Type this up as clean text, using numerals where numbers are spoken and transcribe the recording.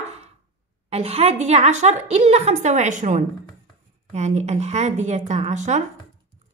11 إلا 25، يعني 11.